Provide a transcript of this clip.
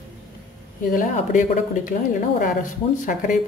இதில் அப்படியே கூட குடிக்கலாம், இல்லைன்னா ஒரு அரை ஸ்பூன் சர்க்கரை.